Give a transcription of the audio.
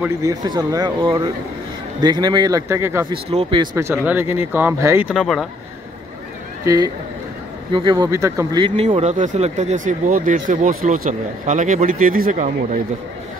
बड़ी देर से चल रहा है और देखने में ये लगता है कि काफ़ी स्लो पेस पे चल रहा है, लेकिन ये काम है इतना बड़ा कि क्योंकि वो अभी तक कंप्लीट नहीं हो रहा तो ऐसे लगता है जैसे बहुत देर से बहुत स्लो चल रहा है। हालांकि बड़ी तेज़ी से काम हो रहा है इधर।